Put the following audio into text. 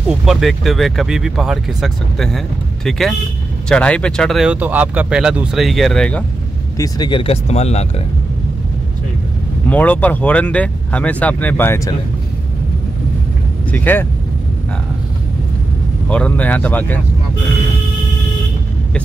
ऊपर देखते हुए कभी भी पहाड़ खिसक सकते हैं, ठीक है। चढ़ाई पे चढ़ रहे हो तो आपका पहला दूसरा ही गियर रहेगा, तीसरे गियर का इस्तेमाल ना करें। मोड़ों पर हॉर्न दे, हमेशा अपने बाएं चलें, ठीक है। हाँ, हॉर्न दो यहाँ दबा के।